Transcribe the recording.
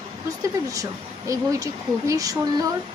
বুঝতে পেরেছ? এই বইটি খুবই সুন্দর।